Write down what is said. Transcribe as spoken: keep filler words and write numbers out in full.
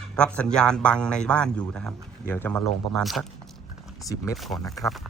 รับสัญญาณบังในบ้านอยู่นะครับ เดี๋ยวจะมาลงประมาณสัก สิบ เมตรก่อนนะครับ